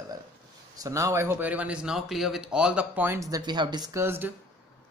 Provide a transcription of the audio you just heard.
So now I hope everyone is now clear with all the points that we have discussed.